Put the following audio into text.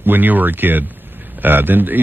When you were a kid, then.